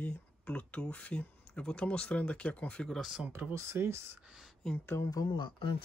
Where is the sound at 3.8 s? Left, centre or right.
Right.